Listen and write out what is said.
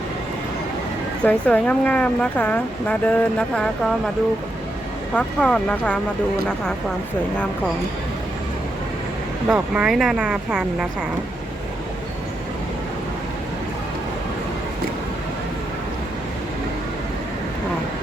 สวยๆงามๆนะคะ มาเดินนะคะ ก็มาดู พักผ่อนนะคะ มาดูนะคะ ความสวยงามของ ดอกไม้นานาพันธุ์นะคะ ค่ะ